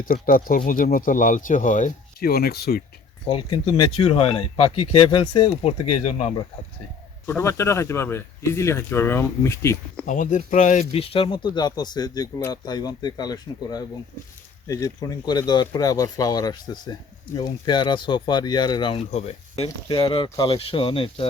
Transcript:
ভিতরটা তরমুজের মতো লালচে হয়, অনেক সুইট। ফল কিন্তু ম্যাচিউর হয় নাই, পাখি খেয়ে ফেলছে উপর থেকে, এই জন্য আমরা খাচ্ছি। ছোট বাচ্চারা খাইতে পারবে, ইজিলি খাইতে পারবে এবং মিষ্টি। আমাদের প্রায় 20টার মতো জাত আছে যেগুলো তাইওয়ান থেকে কালেকশন করা, এবং এই যে প্রুনিং করে দেওয়ার পরে আবার ফ্লাওয়ার আসতেছে, এবং পেয়ারা সোফার ইয়ার রাউন্ড হবে। এর পেয়ারার কালেকশন এটা।